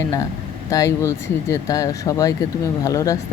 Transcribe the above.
না। তাই বলছি যে তা সবাইকে তুমি ভালো রাস্তা।